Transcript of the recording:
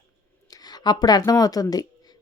అప్పుడు అర్థమవుతుంది.